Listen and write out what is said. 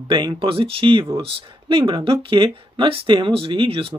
Bem positivos. Lembrando que nós temos vídeos no